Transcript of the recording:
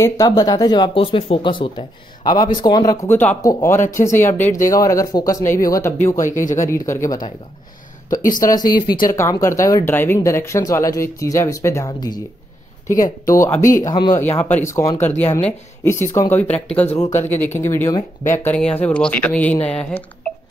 तब बताता है जब आपको उस पर फोकस होता है। अब आप इसको ऑन रखोगे तो आपको और अच्छे से ये अपडेट देगा, और अगर फोकस नहीं भी होगा तब भी वो कहीं कहीं जगह रीड करके बताएगा। तो इस तरह से ये फीचर काम करता है। और ड्राइविंग डायरेक्शंस वाला जो एक चीज़ है, अब इस पर ध्यान दीजिए, ठीक है। तो अभी हम यहाँ पर इसको ऑन कर दिया हमने। इस चीज़ को हम कभी प्रैक्टिकल ज़रूर करके देखेंगे वीडियो में। बैक करेंगे यहाँ से, वर्बोसिटी में यही नया है।